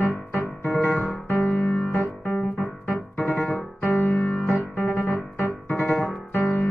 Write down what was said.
(no speech)